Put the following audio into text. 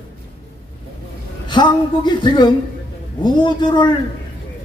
한국이 지금 우주를